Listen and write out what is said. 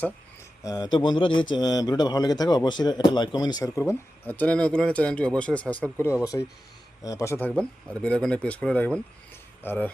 তো বন্ধুরা, যদি ভিডিওটা ভালো লেগে থাকে অবশ্যই একটা like, comment, share করবেন। আর চ্যানেলে নতুন হলে চ্যানেলটি অবশ্যই সাবস্ক্রাইব করে অবশ্যই পাশে থাকবেন আর বেল আইকনে প্রেস করে রাখবেন। আর।